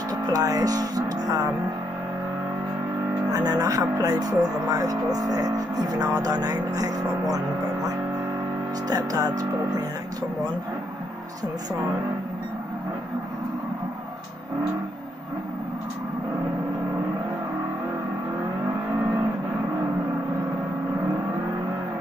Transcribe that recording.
To play, and then I have played Forza Motorsport 6, even though I don't own Xbox One, but my stepdad's bought me an Xbox One. It's in front.